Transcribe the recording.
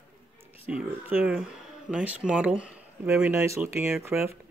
See right there. Nice model. Very nice looking aircraft.